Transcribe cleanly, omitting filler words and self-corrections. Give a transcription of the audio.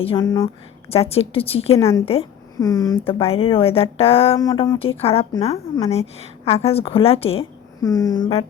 জন্য যাচ্ছি একটু চিকেন আনতে। তো বাইরের ওয়েদারটা মোটামুটি খারাপ না, মানে আকাশ ঘোলাটে, বাট।